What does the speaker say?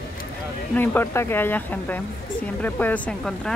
No importa que haya gente, siempre puedes encontrar.